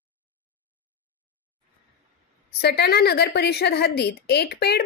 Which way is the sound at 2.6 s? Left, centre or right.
Left.